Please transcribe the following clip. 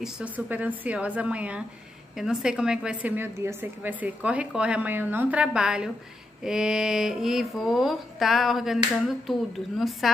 Estou super ansiosa amanhã. Eu não sei como é que vai ser meu dia, eu sei que vai ser corre, corre. Amanhã eu não trabalho e vou tá organizando tudo. No sábado.